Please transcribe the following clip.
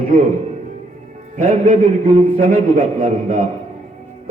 Çocuğum, pembe bir gülümseme dudaklarında.